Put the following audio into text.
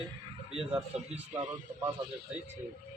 2026ના રોજ તપાસ આજે થઈ છે.